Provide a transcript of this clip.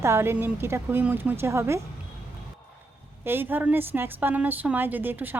তাহলে নিমকিটা খুবই মুচমুচে হবে। এই ধরনের স্ন্যাক্স বানানোর সময় যদি একটু